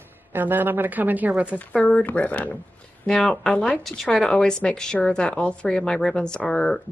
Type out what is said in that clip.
And then I'm going to come in here with a third ribbon. Now, I like to try to always make sure that all three of my ribbons are